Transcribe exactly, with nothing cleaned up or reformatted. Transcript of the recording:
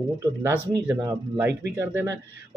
तो लाजमी जनाब लाइक भी कर देना।